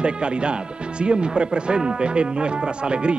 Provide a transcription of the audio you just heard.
De calidad, siempre presente en nuestras alegrías.